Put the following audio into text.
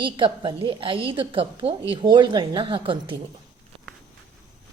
ಈ ಕಪ್ಪಲ್ಲಿ 5 ಕಪ್ಪು ಈ ಹೋಳುಗಳನ್ನ ಹಾಕೊತೀನಿ.